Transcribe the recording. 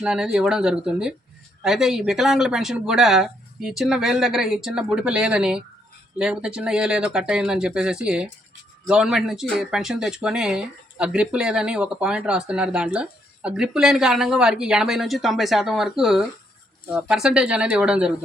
అనేది ఇవ్వడం జరుగుతుంది. అయితే ఈ వికలాంగుల పెన్షన్ కూడా ఈ చిన్న వేలు దగ్గర ఈ చిన్న బుడిప లేదని, లేకపోతే చిన్న ఏలేదో కట్ అయిందని చెప్పేసి గవర్నమెంట్ నుంచి పెన్షన్ తెచ్చుకొని ఆ గ్రిప్ లేదని ఒక పాయింట్ రాస్తున్నారు. దాంట్లో ఆ గ్రిప్ లేని కారణంగా వారికి 80 నుంచి 90% వరకు పర్సంటేజ్ అనేది ఇవ్వడం జరుగుతుంది.